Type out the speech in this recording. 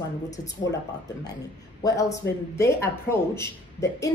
one ukuthi it's all about the money. Where else when they approach the